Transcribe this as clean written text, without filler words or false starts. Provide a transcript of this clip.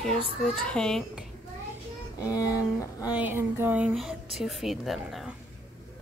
Here's the tank, and I am going to feed them now.